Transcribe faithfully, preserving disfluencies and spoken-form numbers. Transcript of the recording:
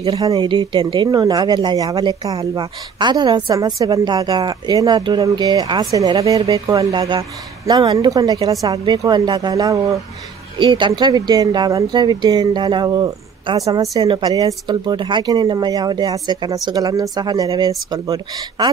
ವಿಗ್ರಹನ ಹಿಡಿಯುತ್ತೆ ಅಂತೆ. ಇನ್ನು ನಾವೆಲ್ಲ ಯಾವ ಲೆಕ್ಕ ಅಲ್ವಾ? ಆದರೆ ಸಮಸ್ಯೆ ಬಂದಾಗ, ಏನಾದರೂ ನಮಗೆ ಆಸೆ ನೆರವೇರಬೇಕು ಅಂದಾಗ, ನಾವು ಅಂದುಕೊಂಡ ಕೆಲಸ ಆಗಬೇಕು ಅಂದಾಗ, ನಾವು ಈ ತಂತ್ರವಿದ್ಯೆಯಿಂದ ಮಂತ್ರವಿದ್ಯೆಯಿಂದ ನಾವು ಆ ಸಮಸ್ಯೆಯನ್ನು ಪರಿಹರಿಸ್ಕೊಳ್ಬೋದು. ಹಾಗೆಯೇ ನಮ್ಮ ಯಾವುದೇ ಆಸೆ ಕನಸುಗಳನ್ನು ಸಹ ನೆರವೇರಿಸ್ಕೊಳ್ಬೋದು.